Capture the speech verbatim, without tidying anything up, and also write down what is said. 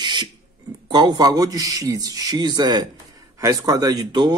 Qual o valor de x? X é raiz quadrada de dois.